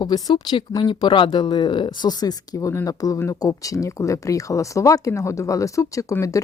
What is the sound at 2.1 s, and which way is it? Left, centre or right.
Speech, left.